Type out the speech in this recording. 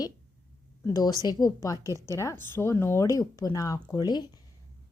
ದೋಸೆಗೂ ಉಪ್ಪು ಹಾಕಿರ್ತೀರ, ಸೊ ನೋಡಿ ಉಪ್ಪನ್ನ ಹಾಕ್ಕೊಳ್ಳಿ.